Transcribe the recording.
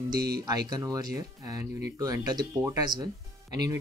The icon over here, and you need to enter the port as well, and you need